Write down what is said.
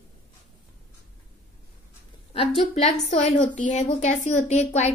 अब जो plugged soil होती है वो कैसी होती है? क्वाइट।